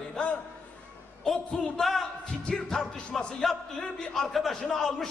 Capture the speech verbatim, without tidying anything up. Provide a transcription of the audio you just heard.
Okulda fikir tartışması yaptığı bir arkadaşını almış.